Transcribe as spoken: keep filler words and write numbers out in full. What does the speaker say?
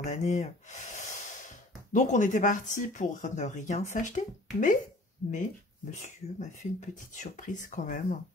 D'année. Donc on était parti pour ne rien s'acheter, mais, mais, monsieur m'a fait une petite surprise quand même.